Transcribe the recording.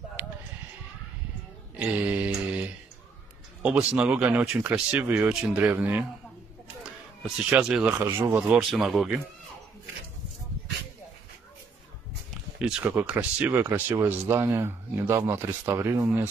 И оба синагоги, они очень красивые и очень древние. Вот сейчас я захожу во двор синагоги. Видите, какое красивое-красивое здание. Недавно отреставрированное.